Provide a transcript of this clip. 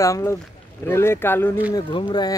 हम लोग railway colony में घूम रहे।